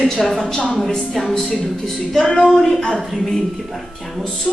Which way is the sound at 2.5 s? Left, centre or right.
Centre.